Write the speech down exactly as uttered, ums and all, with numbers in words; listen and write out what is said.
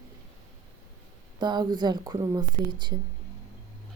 Daha güzel kuruması için.